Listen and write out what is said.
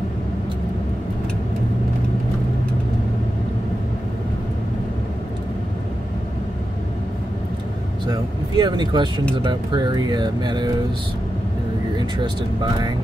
So, if you have any questions about Prairie Meadows, or you're interested in buying,